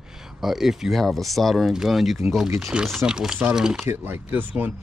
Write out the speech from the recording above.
If you have a soldering gun, you can go get you a simple soldering kit like this one.